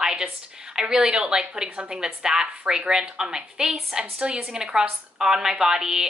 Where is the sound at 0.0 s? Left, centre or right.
Centre.